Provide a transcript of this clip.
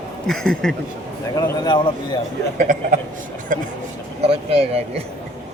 ഞങ്ങളെല്ലാം അവളെ പിള്ളയാണ്. കറക്റ്റായ കാര്യം.